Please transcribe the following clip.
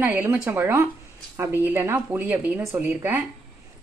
நான் எலுமிச்சம்பழம், அப்படி இல்லைன்னா புளி அப்படின்னு சொல்லியிருக்கேன்.